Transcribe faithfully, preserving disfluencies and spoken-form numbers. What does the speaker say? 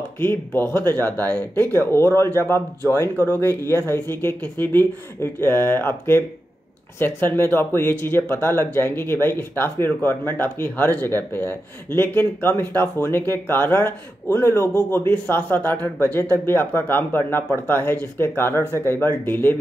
आपकी बहुत ज़्यादा है, ठीक है। ओवरऑल जब आप ज्वाइन करोगे E S I C के किसी भी आपके सेक्शन में तो आपको ये चीज़ें पता लग जाएंगी कि भाई स्टाफ की रिक्वायरमेंट आपकी हर जगह पे है, लेकिन कम स्टाफ होने के कारण उन लोगों को भी सात सात आठ आठ बजे तक भी आपका काम करना पड़ता है, जिसके कारण से कई बार डिले।